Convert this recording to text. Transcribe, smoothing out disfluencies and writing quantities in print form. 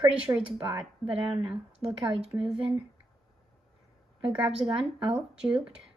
Pretty sure he's a bot, but I don't know. Look how he's moving. He grabs a gun. Oh, juked.